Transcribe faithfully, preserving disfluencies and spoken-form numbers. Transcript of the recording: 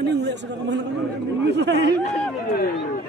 Ini ngeliat sudah kemana-kmana.